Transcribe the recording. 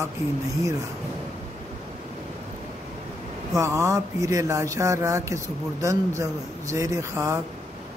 बाकी नहीं रहा। व आँ पीर लाशा रा के सुपुर्दन ज़ेर ख़ाक।